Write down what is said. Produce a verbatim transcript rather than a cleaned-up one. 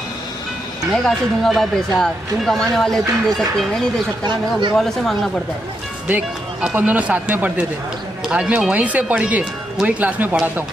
मैं कहाँ से दूंगा भाई पैसा? तुम कमाने वाले, तुम दे सकते हो, मैं नहीं दे सकता ना, मेरे को घर वालों से मांगना पड़ता है। देख, अपन दोनों साथ में पढ़ते थे, आज मैं वहीं से पढ़ के वही क्लास में पढ़ाता हूँ।